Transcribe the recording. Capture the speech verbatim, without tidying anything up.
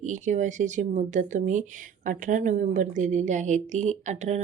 E के Y सीची मुदत तुम्ही अठरा नोव्हेंबर दिलेली आहे, ती अठरा.